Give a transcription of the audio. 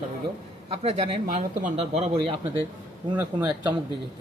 রইল। আপনারা জানেন মানবত ভান্ডার বরাবরই আপনাদের কোনো না কোনো এক চমক দিয়ে।